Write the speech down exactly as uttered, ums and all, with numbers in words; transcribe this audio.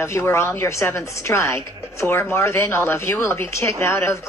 Of you are on your seventh strike. Four more then all of you will be kicked out of.